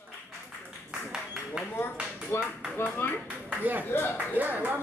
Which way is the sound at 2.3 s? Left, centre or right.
Left.